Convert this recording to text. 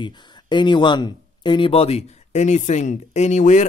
Anyone، anybody، anything، anywhere.